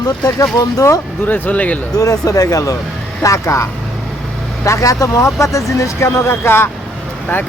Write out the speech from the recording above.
বন্ধুর থেকে বন্ধু দূরে চলে গেল, দূরে চলে গেল। টাকা, টাকা এত মহব্বতের জিনিস কেন কাকা? টাকা।